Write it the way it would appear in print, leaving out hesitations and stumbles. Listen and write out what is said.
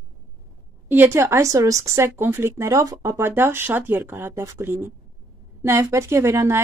Եթե այս օրը սկսեք կոնֆլիկտներով, ապա դա շատ երկարատև կլինի։ Նաև պետք է վերանայեք։